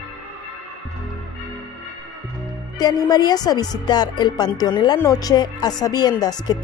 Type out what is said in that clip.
¿Te animarías a visitar el panteón en la noche a sabiendas que